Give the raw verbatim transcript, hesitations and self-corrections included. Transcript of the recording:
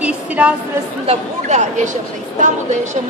İstila sırasında burada yaşamını, İstanbul'da yaşamını